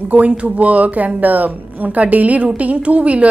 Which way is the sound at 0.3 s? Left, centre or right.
Right.